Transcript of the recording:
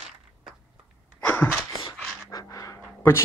But